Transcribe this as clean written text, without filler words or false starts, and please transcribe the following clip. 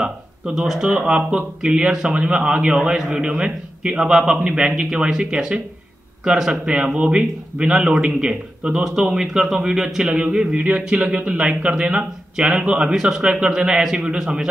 तो दोस्तों आपको क्लियर समझ में आ गया होगा इस वीडियो में कि अब आप अपनी बैंक की KYC कैसे कर सकते हैं, वो भी बिना लोडिंग के। तो दोस्तों उम्मीद करता हूँ वीडियो अच्छी लगी होगी। वीडियो अच्छी लगी हो तो लाइक कर देना, चैनल को अभी सब्सक्राइब कर देना, ऐसी वीडियोस हमेशा।